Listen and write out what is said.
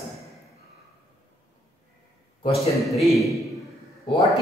Question 3. What